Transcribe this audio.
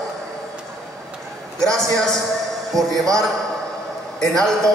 Gracias por llevar en alto.